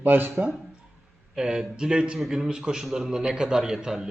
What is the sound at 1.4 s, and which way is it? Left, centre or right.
A man's voice, centre.